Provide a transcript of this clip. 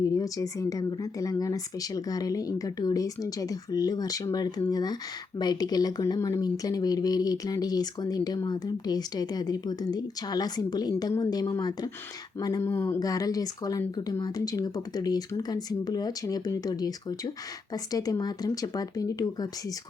Video చేసి ఏంటనుకున్నా Telangana special గారెలు. ఇంకా 2 డేస్ నుంచి అయితే ఫుల్ వర్షం పడుతుంది కదా, బయటికి వెళ్ళకుండా మనం ఇంట్లోనే వేడి వేడిగా ఇట్లాంటివి చేసుకొని తింటే మాత్రం టేస్ట్ అయితే అదిరిపోతుంది. చాలా సింపుల్. ఇంతకుముందు ఏమో మాత్రం మనము గారెలు చేసుకోవాలనుకుంటే మాత్రం శనగపప్పుతో చేసుకుని, కానీ సింపుల్గా శనగపిండితో చేసుకోవచ్చు. ఫస్ట్ అయితే మాత్రం చపాతి పిండి 2 కప్స్.